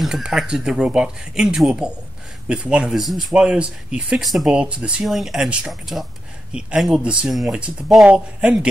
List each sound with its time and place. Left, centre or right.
0.0 s speech: centre
3.3 s speech: centre
4.2 s speech: centre
4.5 s speech: centre
5.0 s speech: centre
6.5 s speech: centre
7.2 s speech: centre
8.0 s speech: centre